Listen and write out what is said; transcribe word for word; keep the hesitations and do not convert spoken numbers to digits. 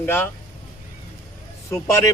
సుపరి.